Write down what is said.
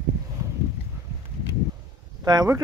Der er.